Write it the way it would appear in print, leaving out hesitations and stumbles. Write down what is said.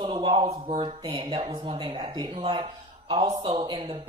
So the walls were thin. That was one thing that I didn't like. Also in the